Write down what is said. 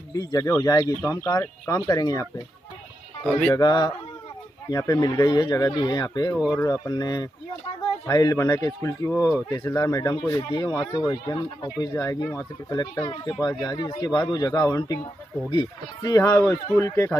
भी जगह हो जाएगी तो हम काम करेंगे यहाँ पे। तो जगह यहाँ पे मिल गई है, जगह भी है यहाँ पे, और अपन ने फाइल बना के स्कूल की वो तहसीलदार मैडम को दे दी है, वहाँ से वो SDM office जाएगी, वहाँ से फिर कलेक्टर के पास जाएगी, इसके बाद वो जगह आवंटित होगी। जी हाँ, वो स्कूल के।